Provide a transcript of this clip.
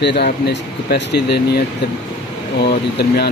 फिर आपने इसकी कैपेसिटी देनी है और दरमियान।